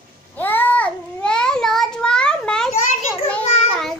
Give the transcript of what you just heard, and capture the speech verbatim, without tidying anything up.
ये रोज मैं।